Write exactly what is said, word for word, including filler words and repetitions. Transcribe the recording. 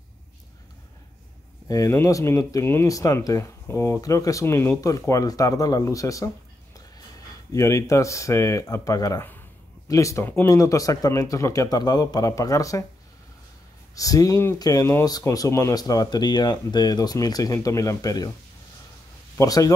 En unos minutos, en un instante, o creo que es un minuto el cual tarda la luz esa. Y ahorita se apagará. Listo, un minuto exactamente es lo que ha tardado para apagarse, sin que nos consuma nuestra batería de dos mil seiscientos miliamperios. Por seis.